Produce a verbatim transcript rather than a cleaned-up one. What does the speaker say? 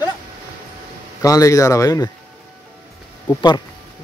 कहाँ लेके जा रहा भाई उन्हें? ऊपर।